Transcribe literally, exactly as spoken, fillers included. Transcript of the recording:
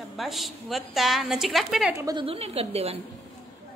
બસ, વત્તા નજીક રાખ બેટા, એટલું બધું દૂર નહીં કરી દેવાનું.